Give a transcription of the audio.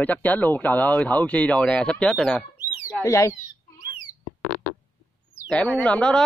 Chắc chết luôn, trời ơi, thở oxy rồi nè, sắp chết rồi nè. Cái gì? Kẽm nằm đó đó.